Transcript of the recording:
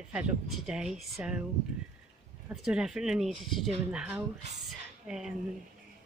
Fed up today, so I've done everything I needed to do in the house.